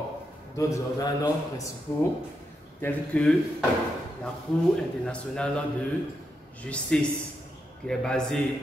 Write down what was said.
D'autres organes principaux tels que la Cour internationale de justice qui est basée